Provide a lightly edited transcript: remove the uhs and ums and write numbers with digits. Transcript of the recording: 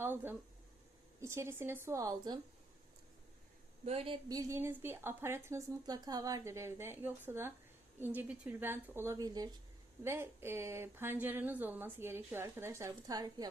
Aldım. İçerisine su aldım. Böyle bildiğiniz bir aparatınız mutlaka vardır evde. Yoksa da ince bir tülbent olabilir. Ve pancarınız olması gerekiyor arkadaşlar bu tarifi.